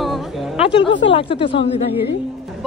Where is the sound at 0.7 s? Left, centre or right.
Centre.